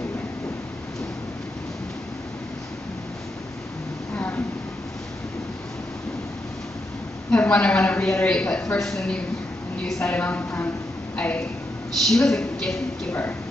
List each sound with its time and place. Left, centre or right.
4.1 s a sound: left
7.2 s a woman's voice: centre
10.1 s a woman's voice: left
12.1 s speech: centre